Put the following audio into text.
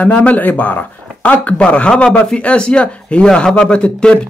أمام العبارة. أكبر هضبة في آسيا هي هضبة التبت.